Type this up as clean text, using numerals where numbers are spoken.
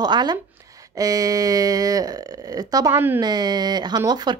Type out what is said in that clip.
اعلم. طبعا هنوفر.